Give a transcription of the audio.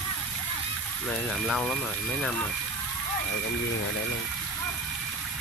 Này làm lâu lắm rồi, mấy năm rồi. Tại công viên ở đây luôn.